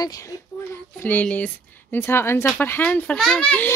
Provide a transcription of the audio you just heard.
فليليس انت فرحان فرحان.